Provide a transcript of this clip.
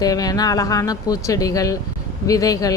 தேவையான அழகான பூச்செடிகள், விதைகள்.